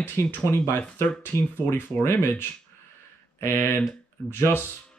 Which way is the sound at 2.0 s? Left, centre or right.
Left.